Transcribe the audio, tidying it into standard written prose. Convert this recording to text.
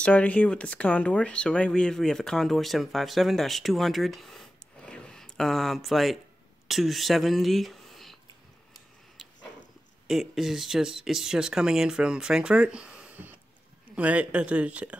Started here with this Condor. So right here we have a Condor 757-200, flight 270. It's just coming in from Frankfurt, right? At the